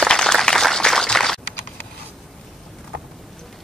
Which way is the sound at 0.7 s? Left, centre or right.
Left.